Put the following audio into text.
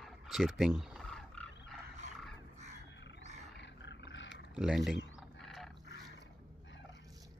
Chirping, landing.